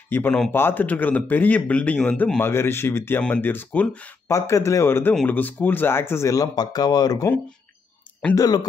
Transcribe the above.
இப்போ நம்ம பார்த்துட்டு இருக்கிற அந்த பெரிய பில்டிங் வந்து மகரிஷி வித்யா மந்திர் ஸ்கூல் பக்கத்துலேயே வருது. உங்களுக்கு ஸ்கூல்ஸ் ஆக்சஸ் எல்லாம் பக்காவாக இருக்கும். இந்த.